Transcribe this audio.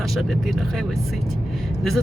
Наша дитина, хай висить. Не за